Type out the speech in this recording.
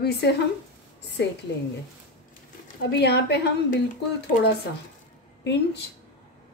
अब इसे हम सेक लेंगे। अभी यहाँ पे हम बिल्कुल थोड़ा सा पिंच।